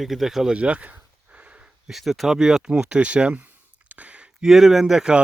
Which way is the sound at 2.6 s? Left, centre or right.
Centre.